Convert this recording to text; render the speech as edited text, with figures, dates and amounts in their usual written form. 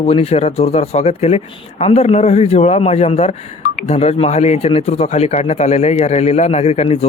वणी शहरात जोरदार स्वागत केले. आमदार नरहरी झिरवाळ, माजी आमदार धनराज महाले यांच्या नेतृत्वाखाली काढण्यात आलेल्या या रॅलीला नागरिकांनी.